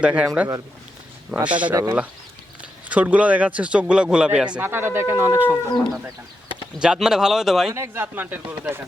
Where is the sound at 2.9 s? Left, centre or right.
Centre.